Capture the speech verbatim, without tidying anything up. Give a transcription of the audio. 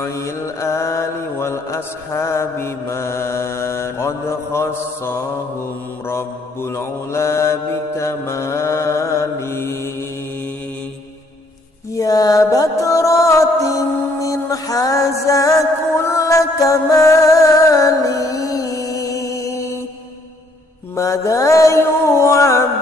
الآل والأصحاب من قد خصهم رب العلا بكمال. يا بترات من حاز كل كمال، ماذا يعبر؟